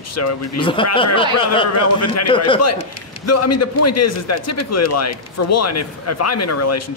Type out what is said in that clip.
So it would be rather irrelevant anyway. But I mean, the point is that typically, like, for one, if I'm in a relationship,